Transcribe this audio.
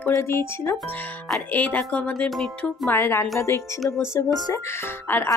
করে দিয়েছিল। আর এই দেখো আমাদের মিঠু মায়ের রান্না দেখছিল বসে বসে। আর।